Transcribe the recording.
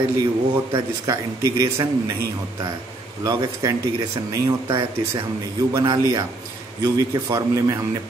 लिए वो होता है जिसका इंटीग्रेशन नहीं होता है। Log x का इंटीग्रेशन नहीं होता है तो इसे हमने u बना लिया। uv के फॉर्मूले में हमने।